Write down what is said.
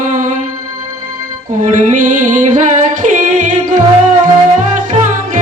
Kurmi भाखी गो।